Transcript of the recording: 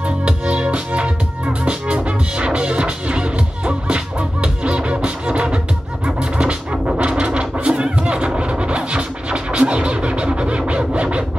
(no speech)